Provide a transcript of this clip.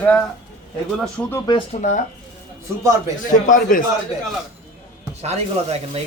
এগুলো শুধু বেস্ট না, super best, super best. শাড়িগুলো দেখেন ভাই।